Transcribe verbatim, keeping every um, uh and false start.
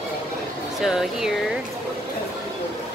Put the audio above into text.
So here,